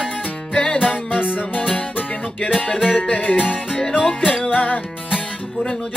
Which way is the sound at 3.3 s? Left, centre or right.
Left.